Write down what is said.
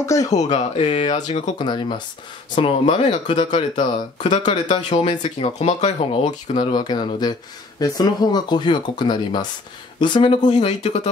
かい方が、味が濃くなります。その豆が砕かれた表面積が細かい方が大きくなるわけなので、その方がコーヒーが濃くなります。薄めのコーヒーがいいっていう方。